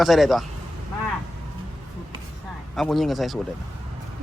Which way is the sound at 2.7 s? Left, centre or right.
Centre.